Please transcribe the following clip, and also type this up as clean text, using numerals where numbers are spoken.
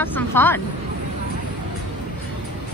Have some fun.